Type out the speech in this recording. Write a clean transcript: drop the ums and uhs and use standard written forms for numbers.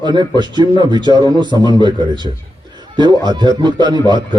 અને પશ્ચિમના વિચારોનો સમન્વય કરે છે. તેઓ આધ્યાત્મિકતાની વાત કરે.